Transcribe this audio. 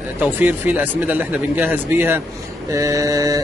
توفير في الأسمدة اللي إحنا بنجهز بيها.